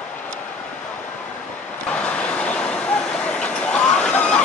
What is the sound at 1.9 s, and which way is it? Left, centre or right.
Vehicle, left.